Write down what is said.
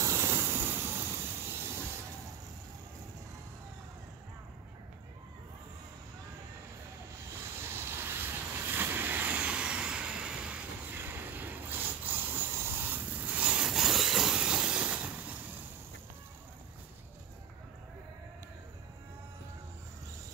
(no speech)